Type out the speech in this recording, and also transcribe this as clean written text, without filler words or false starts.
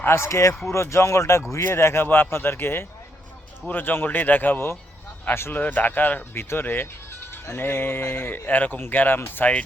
আজকে পুরো জঙ্গলটা ঘুরিয়ে দেখাবো আপনাদেরকে, পুরো জঙ্গলটাই দেখাবো। আসলে ঢাকার ভিতরে মানে এরকম গ্রাম সাইড।